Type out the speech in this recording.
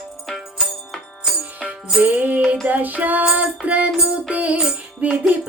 ವೇದಶಾಸ್ತ್ರನುತೆ ವಿಧಿ.